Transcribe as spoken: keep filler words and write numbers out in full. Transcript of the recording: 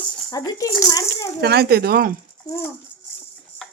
ಅದಕ್ಕೆ ಹಿಂಗ್ ಮಾಡಿದ್ರೆ ಅದು. ಚೆನ್ನಾಗೈತೆ ಇದು. ಹ್ಞೂ.